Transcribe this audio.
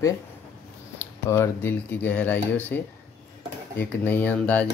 पे और दिल की गहराइयों से एक नई अंदाज।